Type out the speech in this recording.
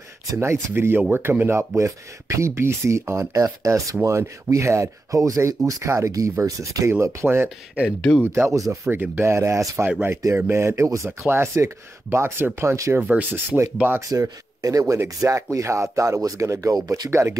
Tonight's video, we're coming up with PBC on FS1. We had Jose Uzcategui versus Caleb Plant. And dude, that was a friggin' badass fight right there, man. It was a classic boxer puncher versus slick boxer. And it went exactly how I thought it was going to go. But you got to